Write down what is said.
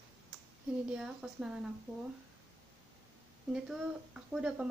Ini dia Cosmelan aku. Ini tuh aku udah.